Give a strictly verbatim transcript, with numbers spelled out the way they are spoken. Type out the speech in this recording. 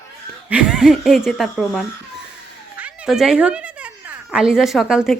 এই যে তার প্রমাণ। তো যাই হোক, আলিজা সকাল থেকে।